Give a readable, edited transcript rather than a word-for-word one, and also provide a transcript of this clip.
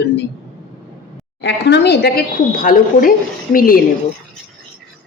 নেই। এখন আমি এটাকে খুব ভালো করে মিলিয়ে নেব।